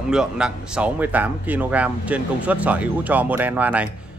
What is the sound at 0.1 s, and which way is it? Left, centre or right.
Speech, centre.